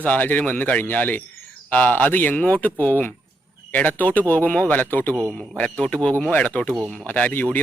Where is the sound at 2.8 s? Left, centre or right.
Left.